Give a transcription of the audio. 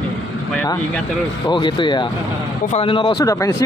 Supaya diingat terus. Oh gitu ya. Oh, Valentino Rossi udah pensiun.